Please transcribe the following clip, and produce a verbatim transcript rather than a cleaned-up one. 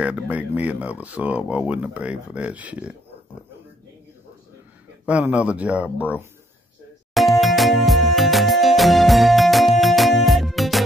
Had to make me another sub. I wouldn't have paid for that shit. Find another job, bro.